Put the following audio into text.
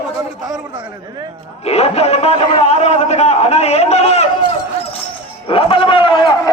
ఈ యొక్క విభాగంలో ఆరవ జతగా అన్నా ఏంటది లోపల.